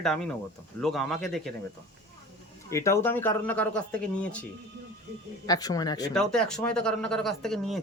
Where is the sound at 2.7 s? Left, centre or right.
Centre.